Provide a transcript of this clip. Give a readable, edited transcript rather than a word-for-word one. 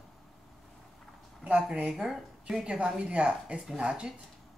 Lakër egër, që hyn ke familja e spinaqit.